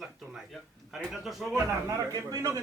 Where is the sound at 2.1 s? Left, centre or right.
Right.